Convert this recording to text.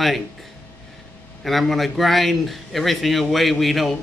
And I'm going to grind everything away we don't